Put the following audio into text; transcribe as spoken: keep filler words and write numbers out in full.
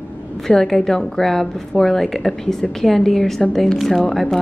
Feel like I don't grab for like a piece of candy or something, so I bought